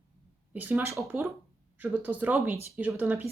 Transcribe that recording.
Jeśli masz opór, żeby to zrobić i żeby to napisać,